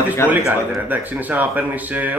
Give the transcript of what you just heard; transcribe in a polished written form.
Πολύ καλύτερα, εντάξει, είναι σαν να παίρνεις.